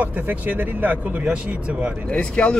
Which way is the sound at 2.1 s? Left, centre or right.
Centre.